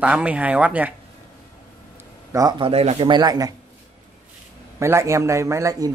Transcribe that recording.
82W nha. Đó, và đây là cái máy lạnh này. Máy lạnh em đây, máy lạnh.